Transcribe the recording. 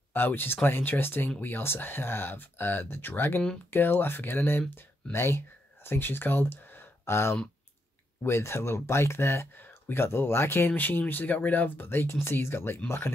which is quite interesting. We also have the Dragon Girl, I forget her name, May, I think she's called, with her little bike there. We got the little arcade machine, which they got rid of, but there you can see he's got like muck on